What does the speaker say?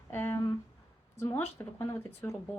зможете виконувати цю роботу.